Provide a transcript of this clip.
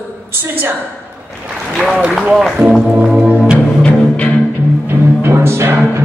출장. One shot.